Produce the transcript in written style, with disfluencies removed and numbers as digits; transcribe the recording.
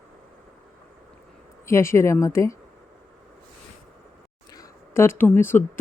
या शिऱ्यामध्ये. तर तुम्हीसुद्धा.